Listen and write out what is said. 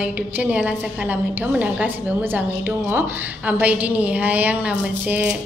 YouTube channel. आसा खालामो नोंथांमोना गासिबो मोजाङै दङ। ओमफ्राय दिनैहाय आंना मोनसे।